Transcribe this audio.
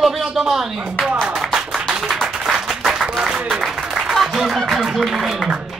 Fino a domani. Giorno più, giorno meno.